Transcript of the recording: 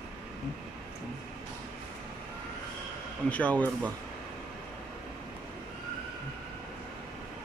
Pang shower ba?